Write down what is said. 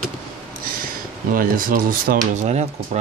Давайте я сразу вставлю зарядку.